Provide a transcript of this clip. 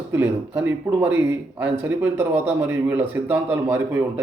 లేదు. కానీ ఇప్పుడు మరి ఆయన చనిపోయిన తర్వాత మరి వీళ్ళ సిద్ధాంతాలు మారిపోయి ఉంటాయి.